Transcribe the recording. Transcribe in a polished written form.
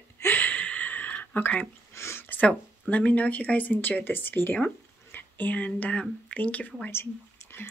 Okay, so let me know if you guys enjoyed this video, and thank you for watching.